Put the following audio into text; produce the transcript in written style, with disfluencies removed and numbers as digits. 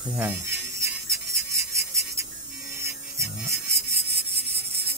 Khách hàng. Đó.